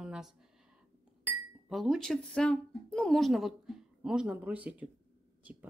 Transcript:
У нас получится. Ну, можно бросить вот, типа.